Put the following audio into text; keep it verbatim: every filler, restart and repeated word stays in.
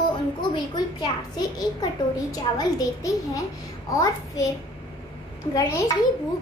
उनको बिल्कुल प्यार से एक कटोरी चावल देते हैं और फिर गणेश भूख।